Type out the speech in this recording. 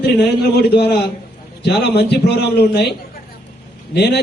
నరేంద్ర మోడీ ద్వారా చాలా మంచి ప్రోగ్రాంలు ఉన్నాయి. నేనైతే.